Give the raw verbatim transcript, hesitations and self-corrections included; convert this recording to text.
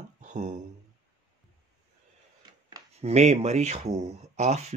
हूँ। मैं मरीख हूँ, आप।